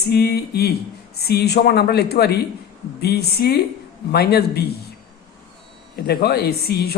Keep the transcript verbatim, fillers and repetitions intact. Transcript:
সিই, সিই সমান আমরা লিখতে পারি BC minus B. দেখো, এই সি।